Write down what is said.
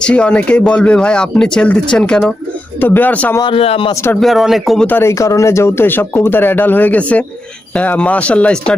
অনেকেই বলবে ভাই আপনি সেল দিচ্ছেন কেন? তো বিয়ার্স আমার মাস্টার পেয়ার অনেক কবুতর এই কারণে, যেহেতু এসব কবুতর অ্যাডাল হয়ে গেছে, মাশাআল্লাহ।